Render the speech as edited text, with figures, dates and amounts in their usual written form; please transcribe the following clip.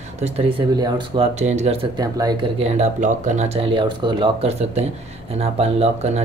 तो इस तरीके से भी लेआउट्स को आप चेंज कर सकते हैं अप्लाई करके। एंड आप लॉक करना चाहें लेआउट्स को तो लॉक कर सकते हैं, एंड आप अनलॉक करना।